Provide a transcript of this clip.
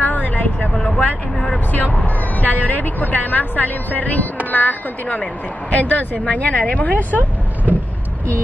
De la isla, con lo cual es mejor opción la de Orebic porque además salen ferries más continuamente. Entonces mañana haremos eso. Y